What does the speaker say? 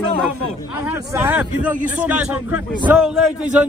I have. You know, you saw me. So, ladies and